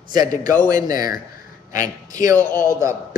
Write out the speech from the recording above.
Said to go in there and kill all the.